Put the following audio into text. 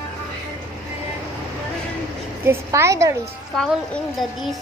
The spider is found in the